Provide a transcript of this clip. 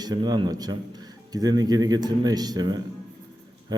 İşlemini anlatacağım. Gideni geri getirme işlemi.